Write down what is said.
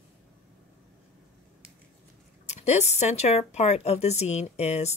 This center part of the zine is